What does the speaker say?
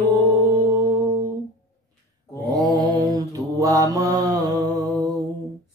Com tua mão.